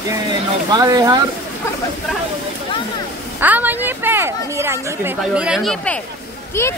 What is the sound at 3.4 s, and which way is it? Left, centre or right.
A woman's voice, centre.